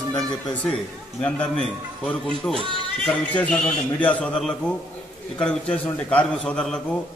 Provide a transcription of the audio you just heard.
ఉందని చెప్పేసి మీ అందరినీ కోరుకుంటూ ఇక్కడ విచ్చేసినటువంటి మీడియా సోదరులకు, ఇక్కడ విచ్చేసినటువంటి కార్మిక సోదరులకు.